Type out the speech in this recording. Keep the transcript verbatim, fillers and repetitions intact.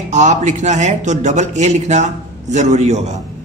आप लिखना है तो डबल ए लिखना जरूरी होगा।